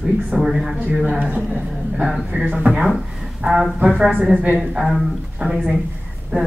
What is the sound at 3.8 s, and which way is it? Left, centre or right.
Speech, centre.